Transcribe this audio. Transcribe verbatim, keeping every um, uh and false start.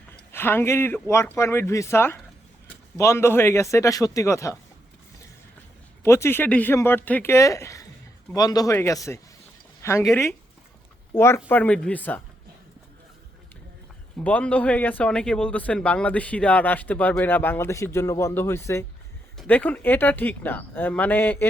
হাঙ্গেরির work permit visa বন্ধ হয়ে গেছে, এটা সত্যি কথা। পঁচিশে ডিসেম্বর থেকে বন্ধ হয়ে গেছে Hungary work permit visa বন্ধ হয়ে গেছে। অনেকে বলতেছেন বাংলাদেশিরা আর আসতে পারবে না, বাংলাদেশের জন্য বন্ধ হয়েছে। দেখুন, এটা ঠিক না, মানে।